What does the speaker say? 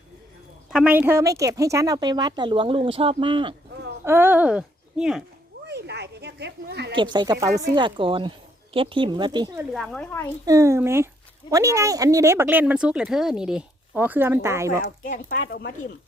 ทำไมเธอไม่เก็บให้ฉันเอาไปวัดล่ะหลวงลุงชอบมาก เออ เนี่ย อุ้ยหลายแต่เก็บมือหา เก็บใส่กระเป๋าเสื้อก่อน เก็บทิ่มวะติ เสื้อเหลืองห้อย เออแม่ว่านี่ไง อันนี้เด้บักเล่นมันซุกเลยเธอนี่เด้อ๋อเครือมันตายบ่ เอาแกงฟาดออกมาทิ่ม